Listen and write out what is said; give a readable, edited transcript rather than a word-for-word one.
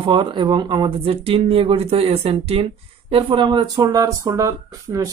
এবং আমাদের যে টিন নিয়ে গঠিত SN tin. এরপরে আমাদের সোল্ডার।